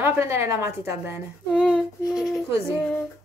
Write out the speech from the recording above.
Andiamo a prendere la matita bene. Così.